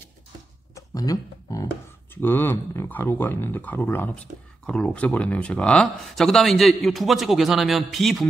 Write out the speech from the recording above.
잠깐만요. 지금 가로가 있는데 가로를 없애버렸네요, 제가. 자, 그 다음에 이제 이 두 번째 거 계산하면 B.